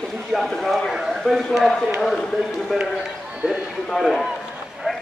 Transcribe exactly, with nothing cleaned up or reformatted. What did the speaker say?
Positie achtergaan. Tweede plaats in handen van Deken van Bergen. Derde zien we Marijn.